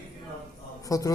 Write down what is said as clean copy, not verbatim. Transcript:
Fatura.